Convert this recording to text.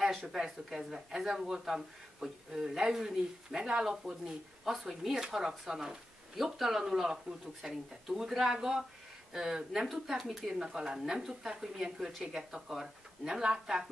Első perctől kezdve ezen voltam, hogy leülni, megállapodni, az, hogy miért haragszanak, jogtalanul alakultunk, szerinte túl drága, nem tudták, mit írnak alá, nem tudták, hogy milyen költséget takar, nem látták.